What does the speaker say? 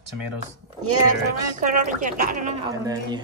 Tomatoes, carrots. And then you